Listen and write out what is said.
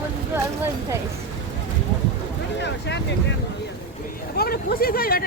મન થાય. કોકને પૂછી જોયું.